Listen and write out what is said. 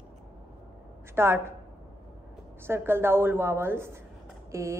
Start. Circle the all vowels. A.